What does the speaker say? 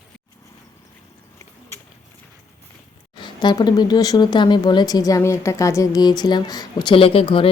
তারপরে ভিডিও শুরুতে আমি বলেছি যে আমি একটা কাজে গিয়েছিলাম, ছেলেকে ঘরে।